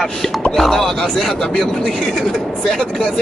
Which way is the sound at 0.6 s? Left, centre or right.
Centre.